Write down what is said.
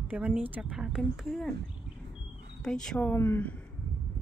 เดี๋ยววันนี้จะพาเพื่อนๆ ไปชม